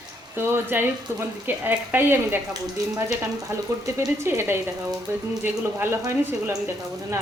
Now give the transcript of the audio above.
তো যাই হোক, তোমাদেরকে একটাই আমি দেখাবো, ডিম ভাজাটা আমি ভালো করতে পেরেছি এটাই দেখাবো, যেগুলো ভালো হয়নি সেগুলো আমি দেখাবো না।